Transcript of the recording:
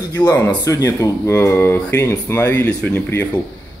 Дела у нас. Сегодня эту хрень установили. Сегодня приехал.